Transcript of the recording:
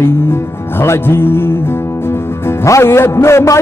Hledí a jedno.